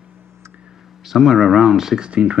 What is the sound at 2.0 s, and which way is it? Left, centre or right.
Speech, right.